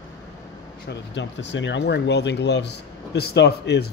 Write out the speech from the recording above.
Try to dump this in here. I'm wearing welding gloves. This stuff is